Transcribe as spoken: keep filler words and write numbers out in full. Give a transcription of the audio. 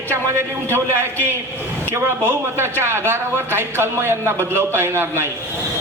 याच्यामध्ये लिहून ठेवले आहे की केवळ बहुमताच्या आधारावर काही कलम यांना बदलवता येणार नाही.